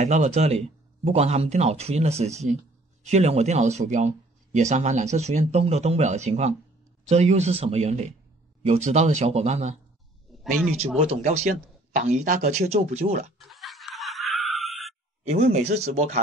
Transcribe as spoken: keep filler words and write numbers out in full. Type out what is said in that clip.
来到了这里，不光他们电脑出现了死机，就连我电脑的鼠标也三番两次出现动都动不了的情况，这又是什么原理？有知道的小伙伴吗？美女主播总掉线，榜一大哥却坐不住了，因为每次直播卡。